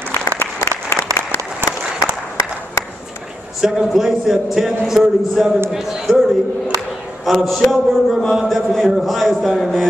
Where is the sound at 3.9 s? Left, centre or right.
Centre.